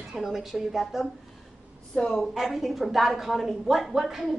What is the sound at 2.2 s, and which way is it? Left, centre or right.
A woman's voice, centre.